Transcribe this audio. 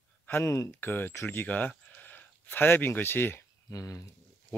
한 그 줄기가 사엽인 것이.